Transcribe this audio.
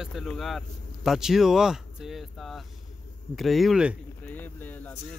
Este lugar. Está chido, va. Sí, está increíble. Increíble la vista.